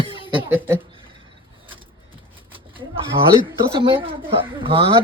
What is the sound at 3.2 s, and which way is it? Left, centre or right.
Speech, right.